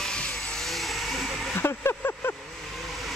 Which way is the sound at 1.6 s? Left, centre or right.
Left.